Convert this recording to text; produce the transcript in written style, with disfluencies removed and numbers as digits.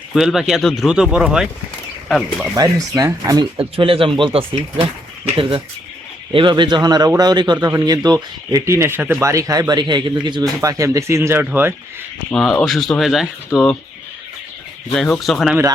কোয়েল পাখি এত দ্রুত বড় হয়। আল্লাহ, বাইর হইস না, আমি চলে যাম বলতাছি, যা ভিতরে যা। এইভাবে যখন ওরা উড়াউড়ি করে তখন কিন্তু এই টিনের সাথে বাড়ি খায়, বাড়ি খায় কিন্তু কিছু কিছু পাখি আমি দেখছি ইনজার্ড হয়, অসুস্থ হয়ে যায়। তো যাই হোক, যখন আমি